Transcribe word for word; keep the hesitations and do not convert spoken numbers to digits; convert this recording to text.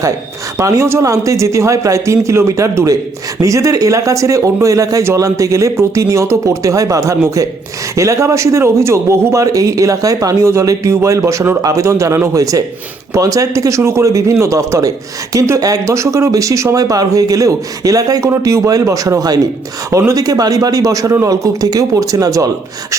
এলাকায় পানীয় জল আনতে যেতে হয় প্রায় তিন কিলোমিটার দূরে। নিজেদের এলাকা ছেড়ে অন্য এলাকায় জল আনতে গেলে প্রতিনিয়ত পড়তে হয় বাধার মুখে। এলাকাবাসীদের অভিযোগ, বহুবার এই এলাকায় পানীয় জলের টিউবওয়েল বসানোর আবেদন জানানো হয়েছে পঞ্চায়েত থেকে শুরু করে বিভিন্ন দফতরে, কিন্তু এক দশকেরও বেশি সময় পার হয়ে গেলেও এলাকায় কোনো টিউবওয়েল বসানো হয়নি। অন্যদিকে বাড়ি বাড়ি বসানো নলকূপ থেকেও পড়ছে না জল।